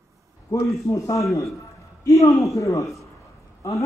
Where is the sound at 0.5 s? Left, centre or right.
Left.